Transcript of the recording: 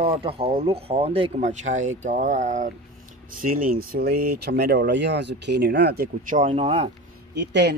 Cho họ lúc họ đây cũng mà chạy cho seedling xử lý tomato là do zucchini nó thì cũng cho nó ít tên.